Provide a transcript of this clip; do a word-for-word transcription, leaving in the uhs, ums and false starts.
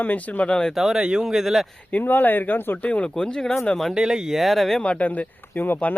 Mention பண்ணுறாங்களே தவிர இவங்க இதில் இன்வால்வ் ஆயிருக்கான்னு சொல்லிட்டு இவங்களுக்கு கொஞ்சம் கூட அந்த மண்டையில் ஏறவே மாட்டேங்குது. இவங்க பண்ண.